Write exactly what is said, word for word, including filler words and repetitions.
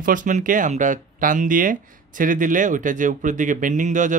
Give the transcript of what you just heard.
রিইনফোর্সমেন্টকে আমরা টান দিয়ে ছেড়ে দিলে ওইটা যে উপরের দিকে বেন্ডিং দেওয়া যাবে।